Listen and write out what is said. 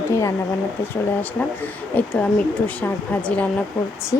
উঠে রান্না বান্নাতে চলে আসলাম। এই তো আমি একটু শাক ভাজি রান্না করছি।